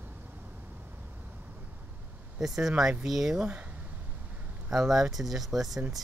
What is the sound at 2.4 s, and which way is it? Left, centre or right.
Speech, centre.